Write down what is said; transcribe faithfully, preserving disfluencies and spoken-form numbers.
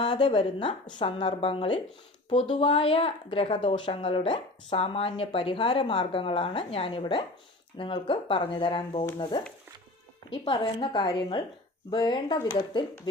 വരുന്ന സന്ദർഭങ്ങളിൽ പൊതുവായ ഗ്രഹദോഷങ്ങളുടെ സാമാന്യ പരിഹാര മാർഗങ്ങളാണ് ഞാനിവിടെ നിങ്ങൾക്ക് പറഞ്ഞു തരാൻ പോകുന്നത്. ഈ പറയുന്ന കാര്യങ്ങൾ വേണ്ട വിധത്തിൽ.